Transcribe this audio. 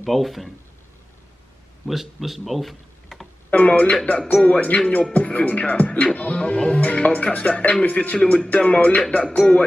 Boffin. What's boffin? I'll let that go at you and your boffin. I'll catch that M if you're chilling with them. I'll let that go at.